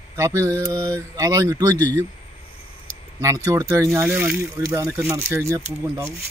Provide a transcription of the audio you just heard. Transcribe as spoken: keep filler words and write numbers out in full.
കാപ്പി ആദായം കിട്ടുകയും ചെയ്യും. നനച്ചു കൊടുത്തു കഴിഞ്ഞാൽ മതി, ഒരു വേനൽക്ക് നനച്ചു കഴിഞ്ഞാൽ പൂവുണ്ടാവും.